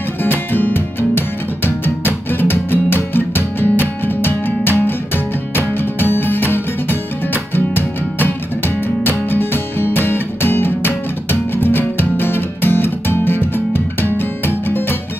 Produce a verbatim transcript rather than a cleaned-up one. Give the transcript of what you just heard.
(no speech)